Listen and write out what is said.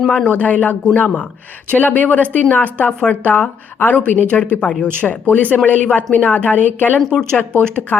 નોંધાયેલા ગુનામાં છેલ્લા 2 વર્ષથી નાસતા ફરતા આરોપીને ઝડપી પાડ્યો છે. પોલીસે મળેલી બાતમીના આધારે કેલનપુર ચેકપોસ્ટ ખાતે.